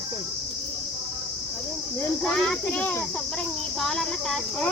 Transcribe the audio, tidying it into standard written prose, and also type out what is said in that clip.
రాత్రి శుభ్రంగా మీ పాలన్న.